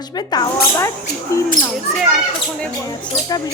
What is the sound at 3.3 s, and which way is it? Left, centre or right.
Speech, left.